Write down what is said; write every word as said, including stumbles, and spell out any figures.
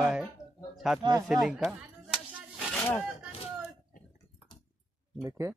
है छत में सीलिंग का। देखिए।